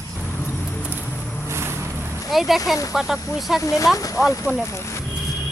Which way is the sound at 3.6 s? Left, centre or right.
Left.